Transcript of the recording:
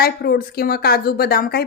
Dry fruits किंवा काजू बदाम काही.